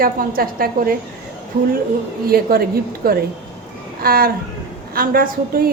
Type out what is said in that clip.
50টা করে ফুল ইয়ে করে, গিফট করে। আর আমরা ছোটোই।